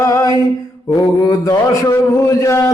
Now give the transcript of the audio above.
ওগো দশভুজা।